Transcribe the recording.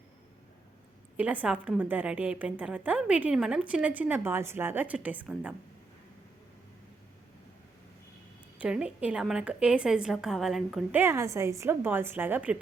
ఇలా సాఫ్ట్ ముద్ద రెడీ అయిపోయిన తర్వాత వీటిని మనం చిన్న చిన్న బాల్స్ లాగా చుట్టేసుకుందాం. చూడండి, ఇలా మనకు ఏ సైజులో కావాలనుకుంటే ఆ సైజులో బాల్స్ లాగా ప్రిపేర్.